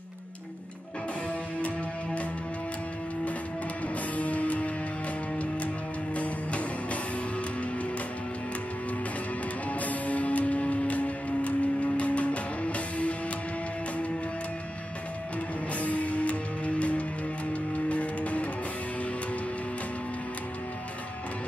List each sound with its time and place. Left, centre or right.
4.2 s music: left
6.1 s music: left
9.7 s music: left
15.8 s music: left